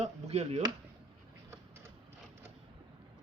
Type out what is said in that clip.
Bu geliyor.